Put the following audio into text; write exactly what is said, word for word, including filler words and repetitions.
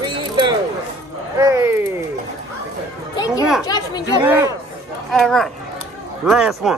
We eat those. Hey. Take your Judgment Joker. All right. Last one.